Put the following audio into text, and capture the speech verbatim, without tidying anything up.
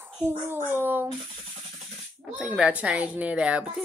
Cool. I'm thinking about changing it out, but this